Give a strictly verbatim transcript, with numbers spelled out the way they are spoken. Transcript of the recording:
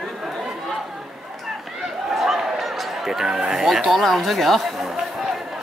पेटामा बल तल आउँछ क्या।